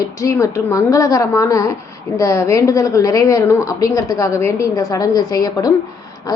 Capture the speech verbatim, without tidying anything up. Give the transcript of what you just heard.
வெற்றி மற்றும் மங்களகரமான இந்த வேண்டுதல்கள் நிறைவேறணும் அப்படிங்கிறதுக்காக வேண்டி இந்த சடங்கு செய்யப்படும்.